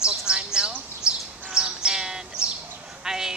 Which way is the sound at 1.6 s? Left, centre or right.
Centre.